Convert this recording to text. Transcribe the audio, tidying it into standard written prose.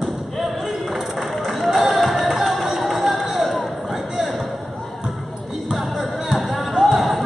Right there. He's got first round down.